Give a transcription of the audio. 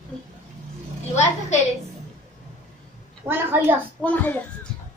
الوقت خلص. وأنا خلصت.